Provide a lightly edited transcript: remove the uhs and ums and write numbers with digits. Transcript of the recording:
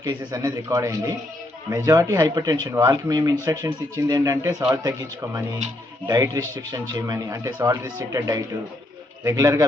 Cases అనేది record అయింది. Majority hyper tension. వాళ్ళకి మేము ఇన్స్ట్రక్షన్స్ ఇచ్చింది ఏంటంటే సాల్ట్ తగ్గించుకోమని, డైట్ రిస్ట్రిక్షన్ చేయమని, అంటే salt restricted diet, రెగ్యులర్గా.